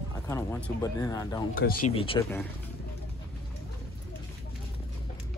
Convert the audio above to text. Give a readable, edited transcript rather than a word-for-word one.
I kind of want to, but then I don't because she be tripping.